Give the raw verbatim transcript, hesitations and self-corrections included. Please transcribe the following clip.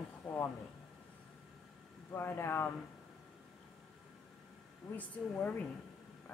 Call me. But um, we still worry.